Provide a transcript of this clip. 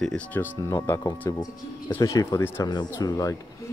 It's just not that comfortable, especially for this Terminal 2. Like,